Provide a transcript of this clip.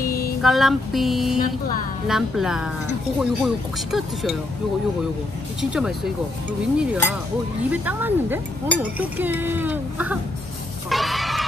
깔람삐. 남플라. 요거 꼭 시켜 드셔요. 요거. 진짜 맛있어, 이거. 이거 웬일이야. 입에 딱 맞는데? 어떡해.